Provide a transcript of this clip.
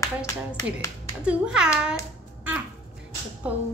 Fresh, let's get it. I'm too hot. The